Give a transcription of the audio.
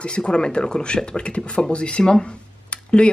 Sicuramente lo conoscete perché è tipo famosissimo. Lui è